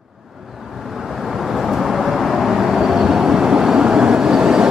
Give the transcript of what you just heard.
(no speech)